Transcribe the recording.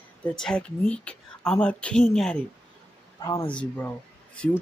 The technique, I'm a king at it. Promise you, bro. Future.